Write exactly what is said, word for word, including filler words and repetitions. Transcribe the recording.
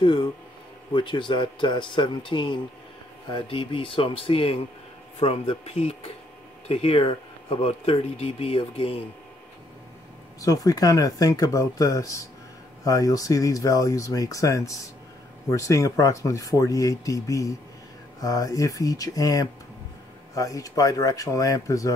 Two, which is at uh, seventeen uh, D B. So I'm seeing from the peak to here about thirty D B of gain. So if we kind of think about this, uh, you'll see these values make sense. We're seeing approximately forty-eight D B. Uh, if each amp, uh, each bidirectional amp is a